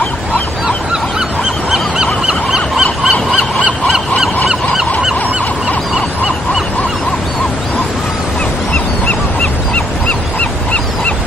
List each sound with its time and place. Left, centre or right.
1.7 s goose: centre
2.8 s honk: centre